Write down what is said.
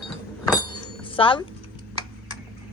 સારું.